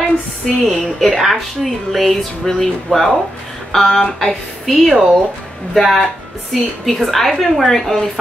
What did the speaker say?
I'm seeing, it actually lays really well. I feel that, see, because I've been wearing only